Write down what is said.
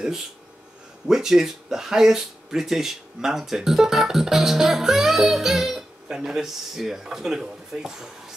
Which is the highest British mountain? Ben Nevis. Yeah. I was going to go on the feet.